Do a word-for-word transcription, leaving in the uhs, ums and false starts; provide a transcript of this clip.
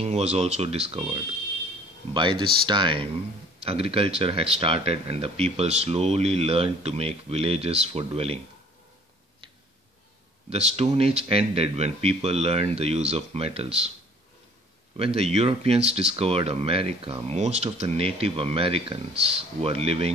Was also discovered. By this time, agriculture had started and the people slowly learned to make villages for dwelling. The Stone Age ended when people learned the use of metals. When the Europeans discovered America, most of the Native Americans were living.